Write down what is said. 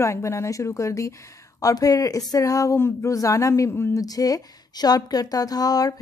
Drawing बनाना शुरू कर दी और फिर इस तरह वो रोज़ाना मुझे शार्प करता था और।